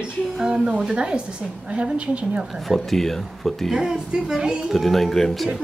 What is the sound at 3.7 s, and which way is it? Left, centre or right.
Speech, centre.